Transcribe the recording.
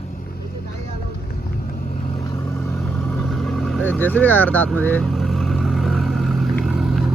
JCB काय करता आतमध्ये?